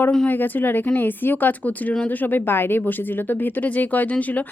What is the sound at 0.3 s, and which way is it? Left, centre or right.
Speech, left.